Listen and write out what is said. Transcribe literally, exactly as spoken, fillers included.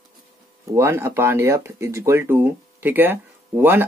One upon F is equal to, ठीक है, one.